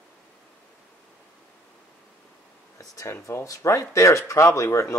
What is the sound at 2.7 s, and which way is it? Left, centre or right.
Speech, left.